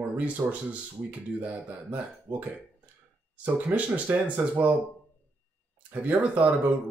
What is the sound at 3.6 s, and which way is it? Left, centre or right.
Speech, right.